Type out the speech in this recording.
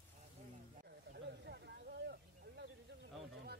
అవును.